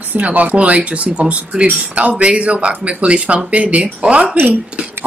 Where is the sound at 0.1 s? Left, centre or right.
Right.